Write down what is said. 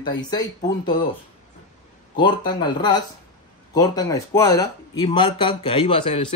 36.2. Cortan al ras, cortan a escuadra y marcan que ahí va a ser el